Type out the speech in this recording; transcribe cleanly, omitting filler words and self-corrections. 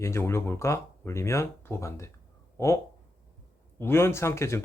얘 이제 올려볼까? 올리면 부호 반대. 어? 우연찮게 지금.